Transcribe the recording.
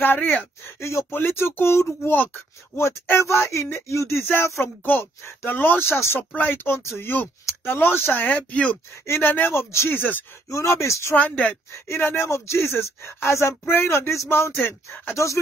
Career, in your political work, whatever you desire from God, the Lord shall supply it unto you. The Lord shall help you in the name of Jesus. You will not be stranded in the name of Jesus. As I'm praying on this mountain, I just feel